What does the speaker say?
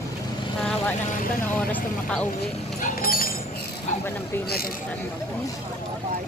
Kawawa naman to, ng oras na makauwi. Ang ba ng pila dun sa ano. Ayun.